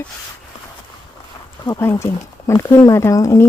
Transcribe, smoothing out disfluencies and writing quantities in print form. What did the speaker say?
ขออภัยจริงๆมันขึ้นมาทั้งไอ้นี่